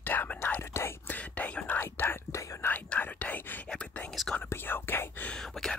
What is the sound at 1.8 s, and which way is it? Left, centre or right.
Whispering, left.